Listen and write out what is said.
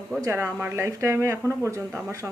যারা আমার লাইফ টাইমে এখনও পর্যন্ত আমার সঙ্গে।